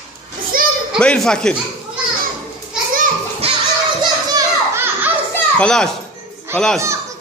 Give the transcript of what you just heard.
ما ينفع كده. خلاص خلاص.